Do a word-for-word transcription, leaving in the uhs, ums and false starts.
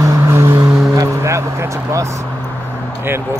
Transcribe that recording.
After that, we'll catch a bus and we'll